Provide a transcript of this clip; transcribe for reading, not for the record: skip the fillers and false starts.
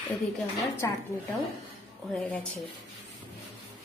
এদিকে আমার চাটনিটাও হয়ে গেছে।